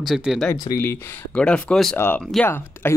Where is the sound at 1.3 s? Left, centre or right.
Centre.